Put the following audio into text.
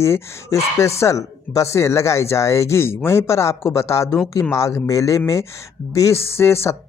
Special बसें लगाई जाएगी। वहीं पर आपको बता दूं कि माघ मेले में 20 से